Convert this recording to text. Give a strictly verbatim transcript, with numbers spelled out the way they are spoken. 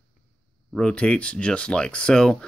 Rotates just like so.